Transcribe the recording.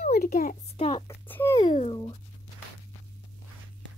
Would get stuck too.